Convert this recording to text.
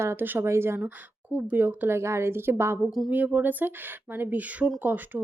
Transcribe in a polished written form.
তারা তো সবাই জানো খুব বিরক্ত লাগে। আর এদিকে বাবু ঘুমিয়ে পড়েছে, মানে ভীষণ কষ্ট।